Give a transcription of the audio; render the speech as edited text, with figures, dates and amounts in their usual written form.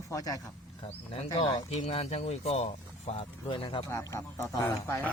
พอใจครับ ครับนั้นก็ทีมงานช่างอุ้ยก็ฝากด้วยนะครับ ครับครับต่อกันไป